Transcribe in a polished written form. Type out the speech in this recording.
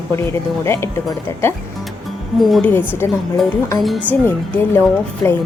പൊടിയുടെ ഇതും കൂടെ ഇട്ട് കൊടുത്തിട്ട് മൂടി വെച്ചിട്ട് നമ്മളൊരു 5 മിനിറ്റ് ലോ ഫ്ലെയിമിൽ.